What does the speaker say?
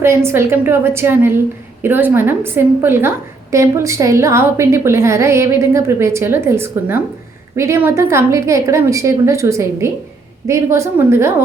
Friends, welcome to our channel. ఈరోజు మనం సింపుల్గా టెంపుల్ స్టైల్లో ఆవపిండి పులిహోర ఏ విధంగా ప్రిపేర్ చేయాలో తెలుసుకుందాం. వీడియో మొత్తం కంప్లీట్గా ఎక్కడా మిస్ చేయకుండా చూసేయండి. దీనికోసం ముందుగా